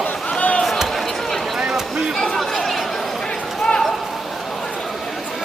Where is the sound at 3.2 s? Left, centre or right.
Centre.